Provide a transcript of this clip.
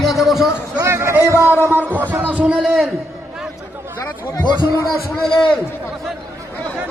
ঠিক আছে, বসো। এইবার আমার ঘোষণা শুনেলেন, ঘোষণাটা শুনেলেন।